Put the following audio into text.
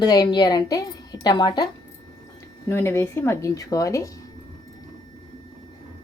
ముందుగా ఏం చేయాలంటే టమాటా నూనె వేసి మగ్గించుకోవాలి.